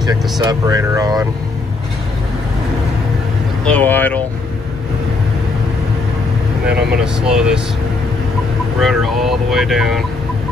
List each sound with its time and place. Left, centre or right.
0.0 s speech: centre
3.6 s speech: centre
6.7 s speech: centre
8.7 s speech: centre